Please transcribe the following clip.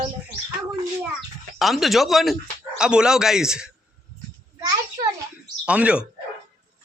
આમ તો જો, પણ આ બોલાવો ગાઈસ. આમ જો.